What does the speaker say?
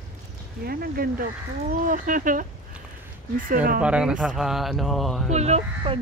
Yan, ang ganda po. Yung Pero parang surroundings. Nakaka, ano, Full of